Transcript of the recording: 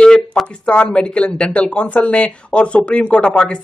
Pakistan medical and dental council ने और supreme court of Pakistan.